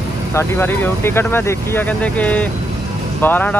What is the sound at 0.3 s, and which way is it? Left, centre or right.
Speech, centre.